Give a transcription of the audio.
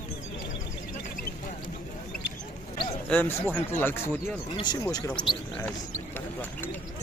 مسموح نطلع الكسوة ديالو؟ ماشي مشكل أخويا عز، مرحبا.